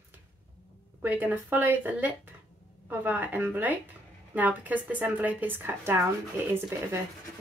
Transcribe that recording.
We're going to follow the lip of our envelope. Now, because this envelope is cut down, it is a bit of a